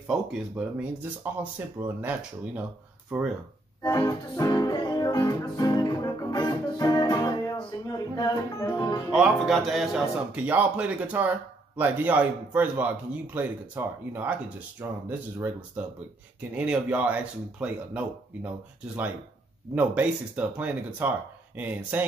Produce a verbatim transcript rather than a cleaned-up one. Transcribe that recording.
Focus, but I mean, it's just all simple and natural, you know, for real. Oh, I forgot to ask y'all something. Can y'all play the guitar? Like, can y'all even, first of all, can you play the guitar? You know, I can just strum. This is regular stuff, but can any of y'all actually play a note? You know, just like, you know, basic stuff, playing the guitar and sing.